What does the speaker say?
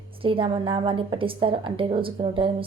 శ్రీరామ నామాన్ని పఠిస్తారో, అంటే రోజుకు 108.